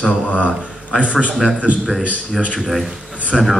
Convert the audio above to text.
So I first met this bass yesterday, Fender.